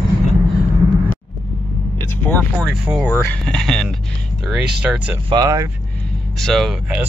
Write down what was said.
It's 4:44 and the race starts at 5. So as